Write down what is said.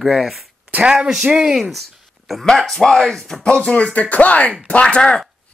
Time machines! The Maxwise proposal is declined, Potter!